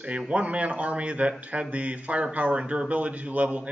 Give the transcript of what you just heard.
A one-man army that had the firepower and durability to level